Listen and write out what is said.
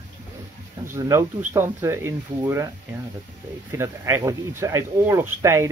Als ze de noodtoestand invoeren, ja, ik vind dat eigenlijk iets uit oorlogstijden.